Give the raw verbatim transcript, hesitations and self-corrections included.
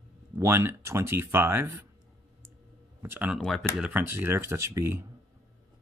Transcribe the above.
one twenty-five, which I don't know why I put the other parenthesis there, because that should be